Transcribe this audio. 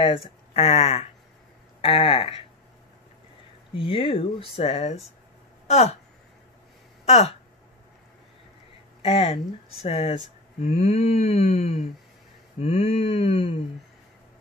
Ah, ah. U says uh, uh. N says n, n.